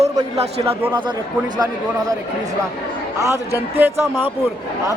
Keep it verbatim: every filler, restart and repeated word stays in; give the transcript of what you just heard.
बघितला असशीला दोन हजार एकोणीसला आणि दोन हजार एकवीसला. आज जनतेचा महापूर.